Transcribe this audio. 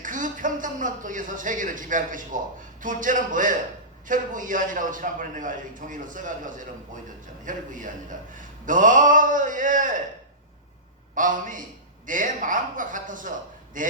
그 평등론 속에서 세계를 지배할 것이고, 둘째는 뭐예요? 혈구이안이라고 지난번에 내가 종이로 써가지고 와서 여러분 보여줬잖아요. 혈구이안이다. 너의 마음이 내 마음과 같아서 내